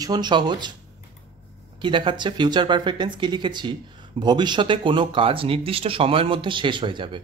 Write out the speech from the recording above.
ভীষণ সহজ। কি দেখাচ্ছে? Future perfect tense. কি লিখেছি? ভবিষ্যতে কোনো কাজ নির্দিষ্ট সময়ের মধ্যে শেষ হয়ে যাবে।